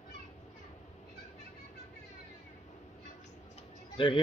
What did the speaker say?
They're here.